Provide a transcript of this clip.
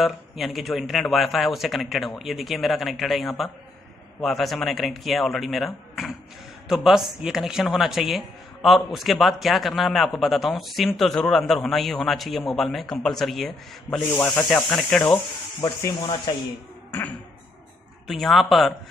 यानी कि जो इंटरनेट वाईफाई है उससे कनेक्टेड हो। ये देखिए मेरा कनेक्टेड है, यहाँ पर वाईफाई से मैंने कनेक्ट किया है ऑलरेडी मेरा। तो बस ये कनेक्शन होना चाहिए। और उसके बाद क्या करना है मैं आपको बताता हूँ। सिम तो ज़रूर अंदर होना ही होना चाहिए मोबाइल में, कंपलसरी है, भले ही वाईफाई से आप कनेक्टेड हो बट सिम होना चाहिए। तो यहाँ पर